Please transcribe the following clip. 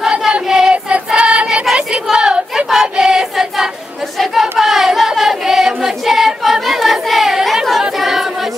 До місяця, нехай всі хлопці повісяться, лише копайло до вночі, повилазили хлопцям очі.